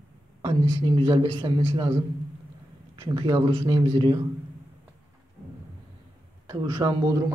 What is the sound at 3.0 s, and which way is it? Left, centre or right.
A man's voice, centre.